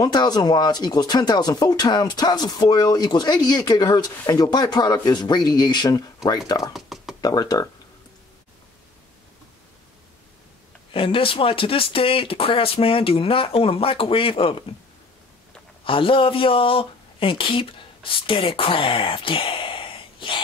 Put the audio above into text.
1,000 watts equals 10,000 photons times the foil equals 88 gigahertz, and your byproduct is radiation right there. That right there. And this why to this day, the craftsman do not own a microwave oven. I love y'all and keep steady crafting.